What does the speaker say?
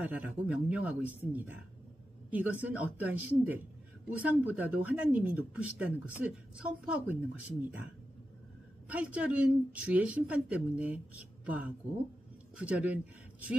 하라라고 명령하고 있습니다. 이것은 어떠한 신들, 우상보다도 하나님이 높으시다는 것을 선포하고 있는 것입니다. 8절은 주의 심판 때문에 기뻐하고 9절은 주의